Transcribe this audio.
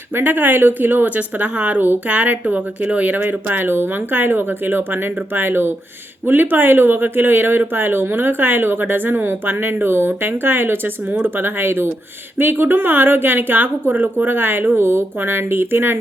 బెండకాయలు కిలో వచ్చేసి 16, carrot 1 kilo 20 రూపాయలు, వంకాయలు 1 కిలో 12 రూపాయలు, ఉల్లిపాయలు 1 కిలో 20 రూపాయలు, మునగకాయలు ఒక డజను 12, టెంకాయలు వచ్చేసి 3 15. మీ కుటుంబ ఆరోగ్యానికి ఆకుకూరలు, కూరగాయలు కొనండి, తినండి.